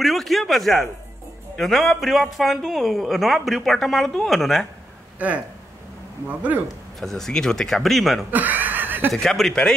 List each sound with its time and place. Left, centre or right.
0.0 s a sound: centre
1.6 s a woman's voice: centre
6.2 s speech: right
7.0 s a woman's voice: centre
8.3 s chuckle: right
9.1 s a woman's voice: centre